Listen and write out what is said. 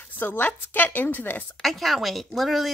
So let's get into this. I can't wait. Literally,